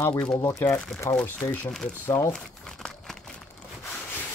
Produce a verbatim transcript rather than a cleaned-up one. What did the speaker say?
Now we will look at the power station itself.